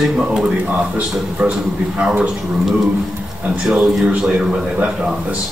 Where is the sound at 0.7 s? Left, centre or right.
Right.